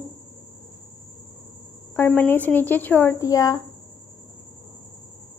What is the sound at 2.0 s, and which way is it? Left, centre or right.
Speech, centre.